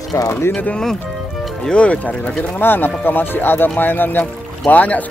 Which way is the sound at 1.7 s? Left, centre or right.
Left.